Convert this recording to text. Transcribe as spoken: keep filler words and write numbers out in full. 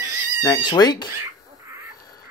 next week.